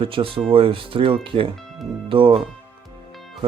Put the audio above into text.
Часової стрілки до.